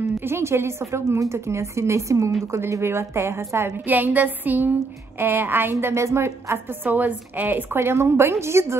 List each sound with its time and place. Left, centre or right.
0.0 s a woman's voice: right